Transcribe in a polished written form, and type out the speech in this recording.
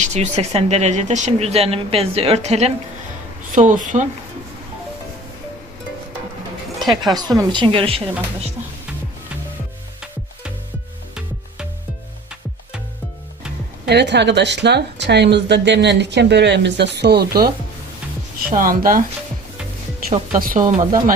İşte 180 derecede. Şimdi üzerine bir bezle örtelim. Soğusun. Tekrar sunum için görüşelim arkadaşlar. Evet arkadaşlar, çayımız da demlenirken böreğimiz de soğudu. Şu anda çok da soğumadı ama.